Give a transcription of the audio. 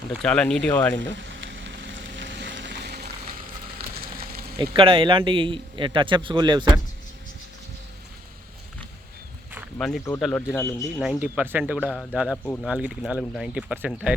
అంటే చాలా నీట్గా వాడిండు. ఎక్కడ ఎలాంటి టచ్అప్స్ కూడా లేవు సార్. బండి టోటల్ ఒరిజినల్ ఉంది. 90% కూడా దాదాపు నాలుగిటికి నాలుగు 90% టైర్.